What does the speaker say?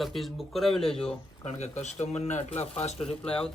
Piece book કરાવી લેજો, કારણ કે કસ્ટમરને આટલા ફાસ્ટ રિપ્લાય આવતા.